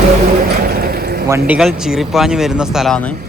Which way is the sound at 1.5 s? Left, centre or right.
Centre.